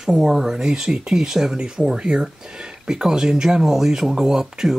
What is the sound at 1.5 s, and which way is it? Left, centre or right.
Speech, right.